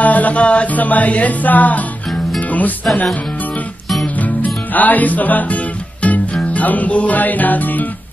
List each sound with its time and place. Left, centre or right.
0.0 s music: left
4.7 s music: left